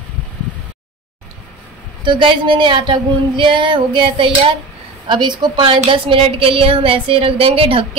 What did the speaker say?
तो गाइज मैंने आटा गूंद लिया है, हो गया तैयार। अब इसको 5-10 मिनट के लिए हम ऐसे ही रख देंगे ढक के।